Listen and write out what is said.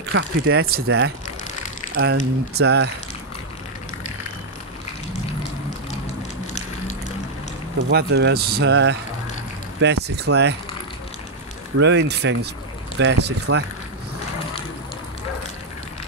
Crappy day today, and the weather has basically ruined things, basically.